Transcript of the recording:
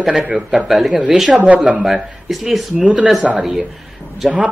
Connect करता है, लेकिन रेशा बहुत लंबा है, इसलिए स्मूथनेस आ रही है। जहां।